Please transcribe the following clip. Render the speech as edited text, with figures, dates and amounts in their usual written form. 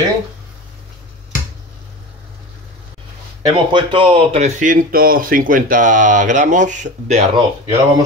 Bien. Hemos puesto 350 gramos de arroz y ahora vamos